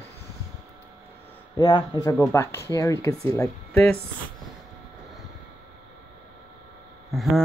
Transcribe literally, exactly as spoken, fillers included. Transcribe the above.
Yeah, if I go back here, you can see like this. Uh-huh.